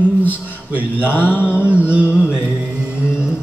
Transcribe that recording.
Without the way.